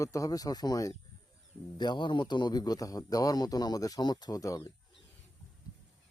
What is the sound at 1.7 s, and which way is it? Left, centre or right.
A man's voice, left.